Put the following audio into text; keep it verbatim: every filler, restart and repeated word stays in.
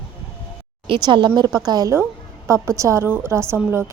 ఈ చల్ల మిరపకాయలు పప్పుచారు, రసంలోకి.